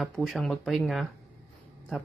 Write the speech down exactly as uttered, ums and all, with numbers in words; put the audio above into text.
Po siyang magpahinga.